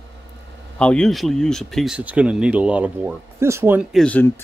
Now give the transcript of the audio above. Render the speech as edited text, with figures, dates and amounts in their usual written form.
I'll usually use a piece that's going to need a lot of work. This one isn't.